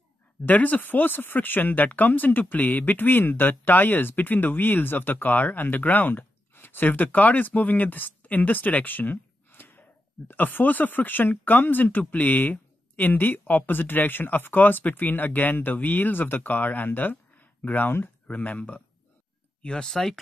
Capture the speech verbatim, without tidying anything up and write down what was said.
There is a force of friction that comes into play between the tires, between the wheels of the car and the ground. So if the car is moving in this, in this direction, a force of friction comes into play in the opposite direction, of course, between again the wheels of the car and the ground, remember. Your cycle.